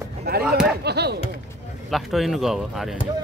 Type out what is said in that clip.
Last यिनीहरूको अब हार्यो भने।